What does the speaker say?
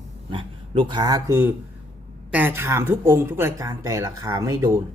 นะลูกค้าคือ แต่ถามทุกองค์ทุกรายการแต่ราคาไม่โดน